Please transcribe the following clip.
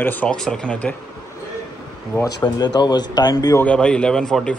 मेरे सॉक्स रखने थे, वॉच पहन लेता हूँ। बस टाइम भी हो गया भाई 11:44।